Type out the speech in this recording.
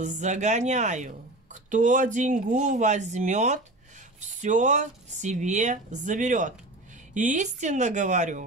Загоняю. Кто деньгу возьмет, все себе заберет. Истинно говорю.